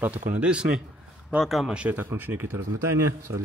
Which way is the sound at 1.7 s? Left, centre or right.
Centre.